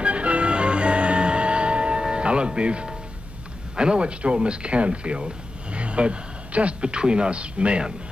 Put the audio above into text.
Now, look, Beef, I know what you told Miss Canfield, but just between us men.